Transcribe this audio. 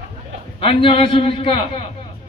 안녕하십니까?